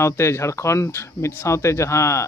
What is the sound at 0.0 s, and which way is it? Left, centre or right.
Speech, left.